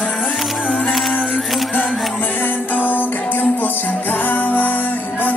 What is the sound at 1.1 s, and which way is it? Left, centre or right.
Music, left.